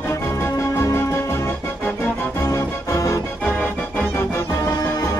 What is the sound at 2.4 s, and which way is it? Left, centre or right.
Music, left.